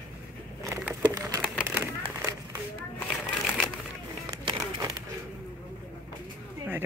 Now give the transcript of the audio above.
Right.